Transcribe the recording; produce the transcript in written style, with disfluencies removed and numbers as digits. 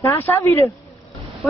Nasabire.